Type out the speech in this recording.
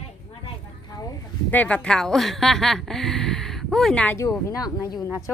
มาได้บัดเขา ได้ปลาเถา โอ้ยน่าอยู่พี่น้องน่าอยู่น่าช